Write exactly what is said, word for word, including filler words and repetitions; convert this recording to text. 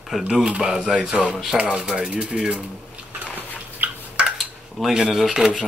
Produced by Zaytoven. Shout out Zay, you feel me? Link in the description.